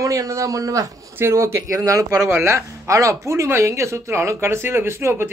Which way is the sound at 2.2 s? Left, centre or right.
Right.